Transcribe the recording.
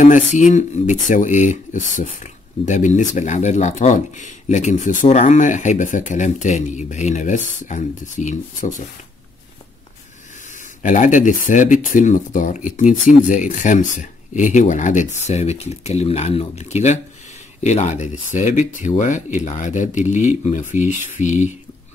س بتساوي إيه؟ الصفر. ده بالنسبة للأعداد العطالي، لكن في صورة عامة هيبقى فيها كلام تاني، يبقى هنا بس عند س تساوي صفر. العدد الثابت في المقدار 2 س زائد 5. إيه هو العدد الثابت اللي اتكلمنا عنه قبل كده؟ إيه العدد الثابت؟ هو العدد اللي مفيش فيه.